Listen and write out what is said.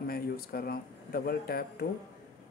मैं यूज़ कर रहा हूँ। Double tap to.